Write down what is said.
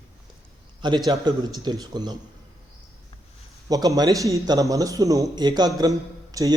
అనే చాప్టర్ గురించి తెలుసుకుందాం. ఒక మనిషి తన మనస్సును ఏకాగ్రం.